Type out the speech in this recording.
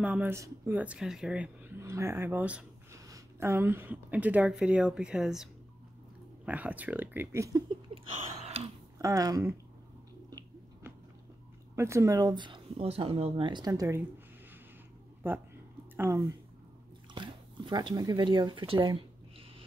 Mamas. Ooh, that's kind of scary. My eyeballs. It's a dark video because, wow, that's really creepy. It's the middle of, well, it's not the middle of the night, it's 10:30. But, I forgot to make a video for today.